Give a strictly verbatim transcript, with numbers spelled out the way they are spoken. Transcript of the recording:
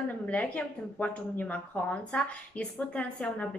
Mlekiem, tym płaczom nie ma końca, jest potencjał na